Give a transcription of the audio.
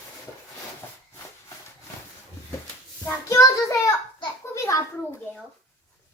자, 키워주세요. 네, 호비가 앞으로 오게요.